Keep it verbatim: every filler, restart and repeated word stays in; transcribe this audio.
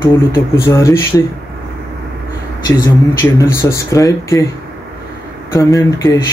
ټولو ته گزارش دی چې زموږ channel subscribe کړئ، کمنټ کړئ.